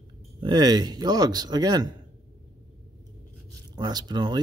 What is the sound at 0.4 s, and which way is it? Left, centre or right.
Speech, centre.